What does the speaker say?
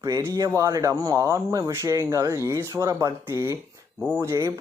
பெரியவாளிடம் ஆன்ம விஷயங்கள், ஈஸ்வர பக்தி, பூஜை.